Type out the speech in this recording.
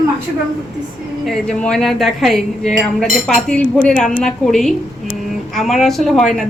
মাংস গরম করতেছি। এই যে ময়না দেখাই যে আমরা যে পাতিল ভরে রান্না করি, আমার আসলে হয় না।